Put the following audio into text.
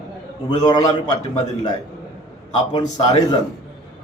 उमेदवाराला आम्ही पाठिंबा दिलेला आहे. आपण सारेजण.